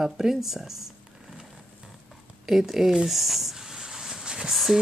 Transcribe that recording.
Princess. It is